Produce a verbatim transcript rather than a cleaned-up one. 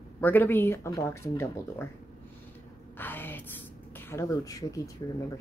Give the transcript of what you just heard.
We're gonna be unboxing Dumbledore. Uh, it's kind of a little tricky to remember.